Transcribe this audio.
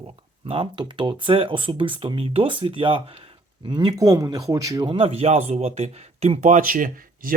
Да? Тобто це особисто мій досвід, я нікому не хочу його нав'язувати, тим паче.